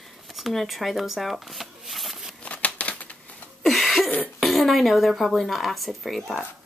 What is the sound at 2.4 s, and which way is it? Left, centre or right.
Crumpling, left.